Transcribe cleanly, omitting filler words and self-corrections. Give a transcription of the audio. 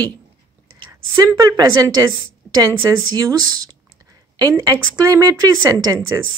Simple present tense is used in exclamatory sentences.